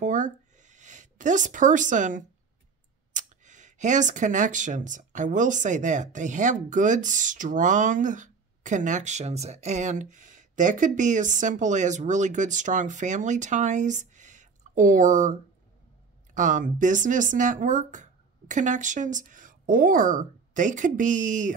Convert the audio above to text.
For. This person has connections. I will say that. They have good, strong connections. And that could be as simple as really good, strong family ties or business network connections, or they could be